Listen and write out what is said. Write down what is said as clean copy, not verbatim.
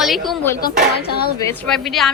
আলাইকুম, welcome to my channel Best Buy BD. আমি।